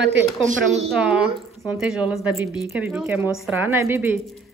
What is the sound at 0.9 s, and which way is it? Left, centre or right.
A woman's voice, centre.